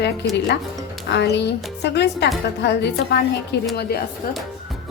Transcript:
या खिरीला आणि सगळेच टाकतात. हळदीचं पान हे खिरीमध्ये असतं.